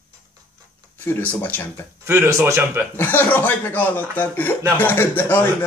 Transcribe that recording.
Fürdőszoba csempe. Fürdőszoba csempe. Rohadj meg, hallottad. Nem hallottam. De hogy.